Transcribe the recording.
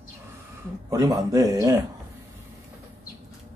버리면 안 돼.